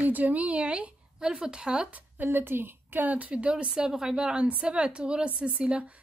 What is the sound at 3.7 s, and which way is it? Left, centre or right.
A woman's voice, centre.